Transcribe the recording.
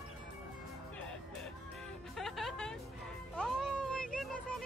Oh my goodness, honey.